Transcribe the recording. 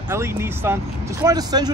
LA Nissan. Just wanted to send you